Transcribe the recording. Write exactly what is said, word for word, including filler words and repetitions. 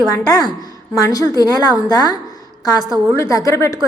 వంట మనుషులు తినేలా ఉందా? కాస్త ఒళ్ళు దగ్గర పెట్టుకో.